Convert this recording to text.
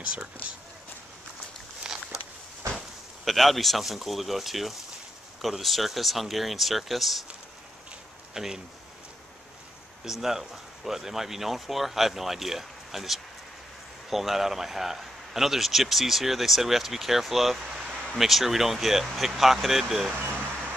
Circus. But that would be something cool to go to. Go to the circus, Hungarian circus. I mean, isn't that what they might be known for? I have no idea. I'm just pulling that out of my hat. I know there's gypsies here they said we have to be careful of. Make sure we don't get pickpocketed to.